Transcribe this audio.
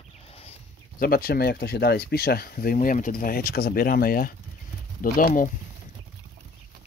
Zobaczymy, jak to się dalej spisze. Wyjmujemy te dwa jajeczka, zabieramy je do domu.